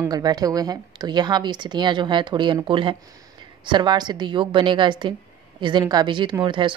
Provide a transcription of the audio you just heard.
मंगल बैठे हुए हैं, तो यहाँ भी स्थितियाँ जो हैं थोड़ी अनुकूल हैं। सर्वार्थ सिद्धि योग बनेगा इस दिन। इस दिन का अभिजीत मुहूर्त है।